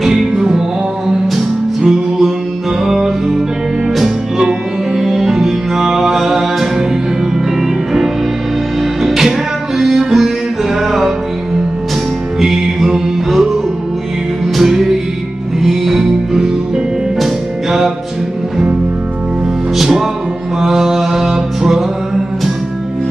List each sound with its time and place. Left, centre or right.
0.0 s music: centre
9.0 s music: centre
12.4 s music: centre
14.6 s music: centre
19.8 s music: centre